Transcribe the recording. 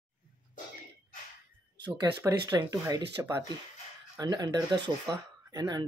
So Casper is trying to hide his chapati under the sofa and under.